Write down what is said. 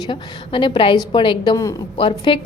છે અને પ્રાઇસ પણ એકદમ પરફેક્ટ.